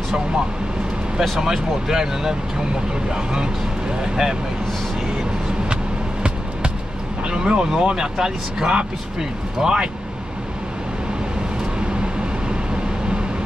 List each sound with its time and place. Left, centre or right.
1.4 s speech: centre
7.2 s speech: right